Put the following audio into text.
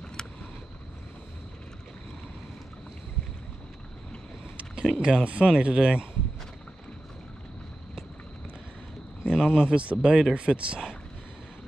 Getting kind of funny today. And I don't know if it's the bait or if it's